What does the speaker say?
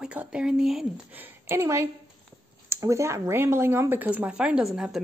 We got there in the end. Anyway, without rambling on, because my phone doesn't have the